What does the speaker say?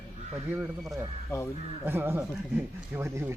വലിയ വീടെന്ന് പറയാം. ഈ വലിയ വീട്.